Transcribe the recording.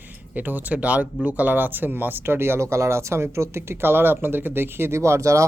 এটা হচ্ছে dark blue colour আছে, mustard yellow colour আছে। আমি প্রত্যেকটি কালার আপনাদেরকে দেখিয়ে দিব। আর যারা